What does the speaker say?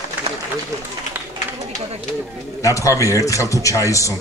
ნათქვამია, ერთხელ თუ ჩაისუნ.